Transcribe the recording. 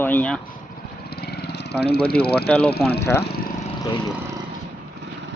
અહીંયા ઘણી બધી હોટેલો પણ છે, જોઈ લો.